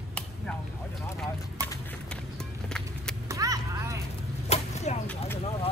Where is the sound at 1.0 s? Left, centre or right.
Centre.